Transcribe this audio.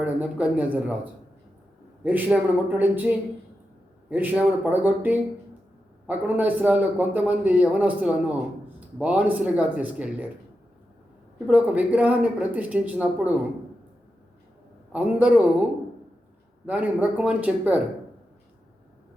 నెబుకద్నెజరు రాజు యెరూషలేమును ముట్టడించి యెరూషలేమును పడగొట్టి అక్కడున్న ఇశ్రాయేల్లో కొంతమంది యవనస్తులను బానిసలుగా తీసుకెళ్ళారు. ఇప్పుడు ఒక విగ్రహాన్ని ప్రతిష్ఠించినప్పుడు అందరూ దానికి మొక్కమని చెప్పారు.